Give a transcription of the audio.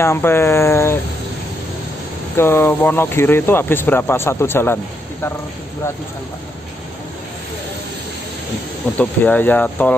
Sampai ke Wonogiri itu habis berapa satu jalan? Sekitar 700-an, Pak. Untuk biaya tol.